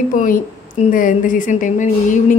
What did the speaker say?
இப்போது இந்த சீசன் டைமில் நீங்கள் ஈவினிங்.